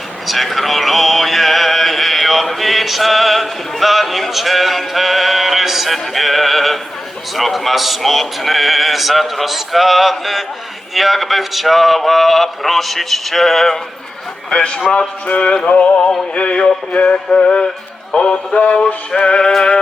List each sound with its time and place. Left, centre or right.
0.3 s a sound: centre
7.3 s speech: centre
14.5 s a man's voice: left
18.1 s music: left
19.1 s a man's voice: left